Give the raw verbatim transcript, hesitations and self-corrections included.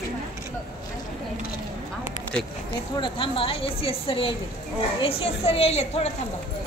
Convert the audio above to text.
ठीक. ते थोडं थांबा, ए C S sir यायले, ए C S sir यायले, थोडं थांबा.